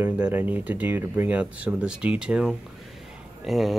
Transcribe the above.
That I need to do to bring out some of this detail. And